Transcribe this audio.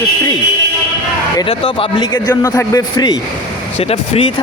Free, এটা তো পাবলিকের জন্য থাকবে ফ্রি, সেটা ফ্রি।